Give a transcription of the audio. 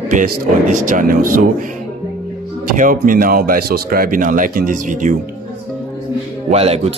Best on this channel. So help me now by subscribing and liking this video while I go to